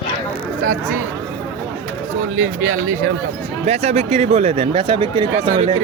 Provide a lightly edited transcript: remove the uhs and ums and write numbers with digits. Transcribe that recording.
চাচ্ছি 40-42 এরকম চাচ্ছি। বেচা বিক্রি বলে দেন, বেচা বিক্রি কত হলে?